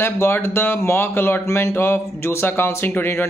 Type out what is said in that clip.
I've got the mock allotment of JoSAA Counseling 2020.